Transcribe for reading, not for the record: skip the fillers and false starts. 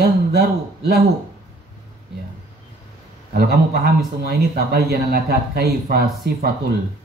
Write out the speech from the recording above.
Yanzaru lahu. Ya. Kalau kamu pahami semua ini, tabayyana laka kaifa sifatul.